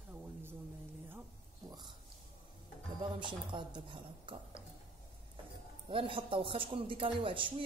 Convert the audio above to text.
نحاول نزوم عليها. واخا دابا غنمشي نقاده بحال هكا، غير نحطها واخا تكون مديكالي واحد شوية.